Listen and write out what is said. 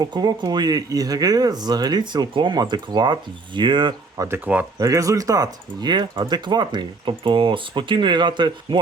Покрокової ігри взагалі цілком адекват є адекват. Результат є адекватний. Тобто спокійно грати можна.